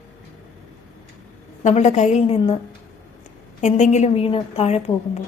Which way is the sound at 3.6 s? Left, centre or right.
Left.